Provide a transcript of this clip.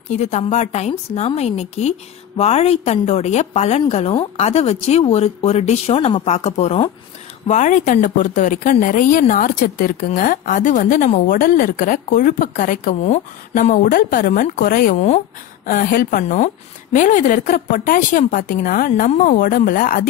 இது தம்பா டைம்ஸ். நாம இன்னைக்கு வாழைத்தண்டோடைய பலன்களும் அதை வச்சு ஒரு டிஷ்ஷும் நம்ம பார்க்க போறோம். வாழைத்தண்டை பொறுத்த வரைக்கும் நிறைய நார்ச்சத்து இருக்குங்க. அது வந்து நம்ம உடல்ல இருக்கிற கொழுப்பை கரைக்கவும் நம்ம உடல் பருமன் குறையவும் ஹெல்ப் பண்ணும். மேலும் இதுல இருக்கிற பொட்டாசியம் பாத்தீங்கன்னா நம்ம உடம்புல அதிக